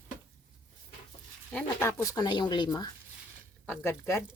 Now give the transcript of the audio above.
Yan, natapos ko na yung lima. Paggadgad.